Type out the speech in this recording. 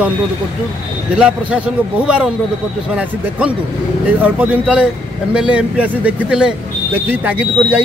ଅନୁରୋଧ କରୁଛୁ, ଜିଲ୍ଲା ପ୍ରଶାସନକୁ ବହୁବାର ଅନୁରୋଧ କରୁଛୁ, ସେମାନେ ଆସି ଦେଖନ୍ତୁ। ଏଇ ଅଳ୍ପ ଦିନ ତଳେ MLA, MP ଆସି ଦେଖିଥିଲେ, ଦେଖିକି ତାଗିଦ କରି ଯାଇ।